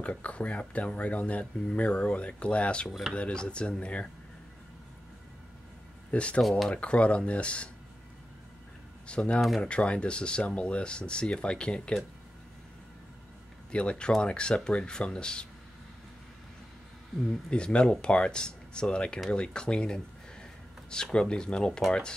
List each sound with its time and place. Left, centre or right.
0.0 s speech: left
2.9 s speech: centre
3.2 s speech: centre
6.1 s speech: centre
9.0 s speech: centre
13.7 s speech: centre
17.5 s speech: centre